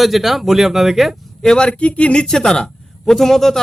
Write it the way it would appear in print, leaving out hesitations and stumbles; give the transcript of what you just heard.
যেটা বলি আপনাদেরকে, এবার কি কি নিচ্ছে তারা। প্রথমত।